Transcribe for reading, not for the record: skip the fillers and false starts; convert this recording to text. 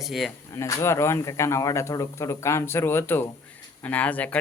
છીએ અને જો રોહન કાકાના વાડા થોડુંક થોડુંક કામ શરૂ હતું અને આજે.